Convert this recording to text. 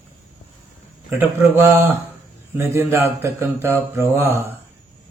ಘಟಪ್ರಭಾ ನದಿಯಿಂದ ಆಗ್ತಕ್ಕಂಥ ಪ್ರವಾಹ.